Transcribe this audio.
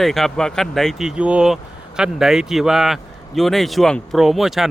ครับว่าคันใดที่อยู่คันใดที่ว่าอยู่ในช่วงโปรโมชั่น